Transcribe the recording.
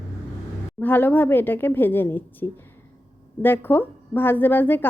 ভালোভাবে এটাকে ভেজে নিচ্ছি। দেখো ভাজতে ভাজতে।